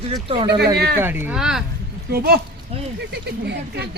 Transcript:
तुझ्या तोंडाला लागली काडी.